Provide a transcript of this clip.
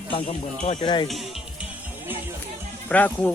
บางคำเหมือนก็จะได้ พระครู